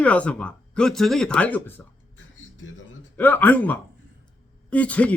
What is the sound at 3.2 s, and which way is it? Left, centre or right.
A man's voice, centre.